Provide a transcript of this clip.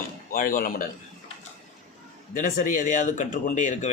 வாழ்க வளமுடன். தினசரி எதையாவது கற்றுக்கொண்டே இருக்க.